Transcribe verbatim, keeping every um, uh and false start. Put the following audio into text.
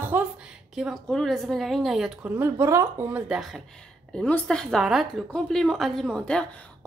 كيما نقولوا لازم العناية تكون من برا ومن الداخل. المستحضرات، le complément alimentaire.